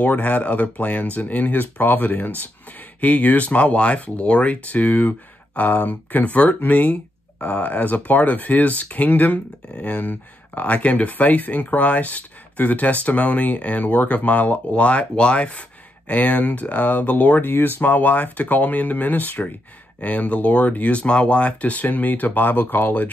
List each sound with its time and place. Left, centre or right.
0.0 s speech: left